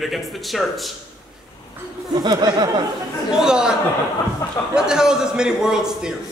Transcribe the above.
Against the church. Hold on. What the hell is this many worlds theory?